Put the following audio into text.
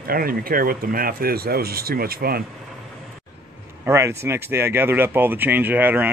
I don't even care what the math is. That was just too much fun. All right, it's the next day. I gathered up all the change I had around.